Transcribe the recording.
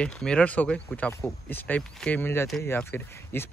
Mirrors हो गए, कुछ आपको इस टाइप के मिल जाते हैं या फिर इस।